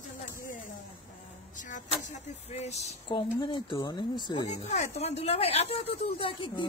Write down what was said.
লাগে, সাথে সাথে ফ্রেশ। কম হয় নাই তো, অনেক হয়েছে। অনেক হয়। তোমার দুলাভাই এত এত তুলতে এক।